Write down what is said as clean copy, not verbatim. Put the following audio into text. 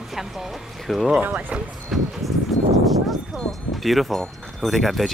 Temple. Cool. You know what's this? That's cool. Beautiful. Oh, they got veggie.